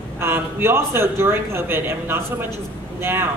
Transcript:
We also, during COVID, and not so much as now,